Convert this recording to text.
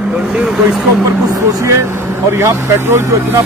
तो इसके ऊपर कुछ सोचिए। और यहाँ पेट्रोल जो इतना